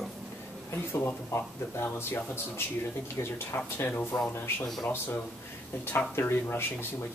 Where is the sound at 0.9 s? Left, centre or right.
Left.